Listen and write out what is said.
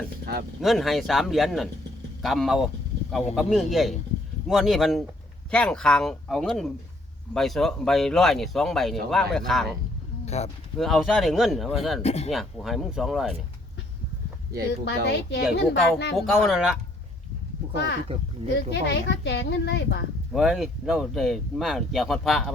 ครับ เงินให้สามเหรียญนั่นกำเอาเอากับมือเอี้ยงวดนี้มันแข้งคางเอาเงินใบร้อยนี่สองใบนี่วางไว้ข้าง ครับ เออเอาซะได้เงินว่าซั่นเนี่ยกูให้มึง200เนี่ย ใหญ่ ถือบาท ผู้เก่า ได้แจก ใหญ่ เงิน ผู้เก่า บาทนั่น ผู้เก่านั่นละ ผู้เข้าที่จะ ถือเจ๊ไดเขาแจกเงินเลยบ่ เว้ยเราได้มาแจกฮอดพระ